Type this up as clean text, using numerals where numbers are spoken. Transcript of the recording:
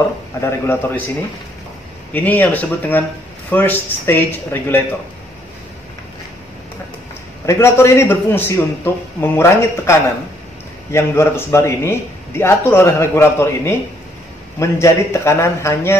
Ada regulator di sini. Ini yang disebut dengan first stage regulator. Regulator ini berfungsi untuk mengurangi tekanan yang 200 bar ini diatur oleh regulator ini menjadi tekanan hanya.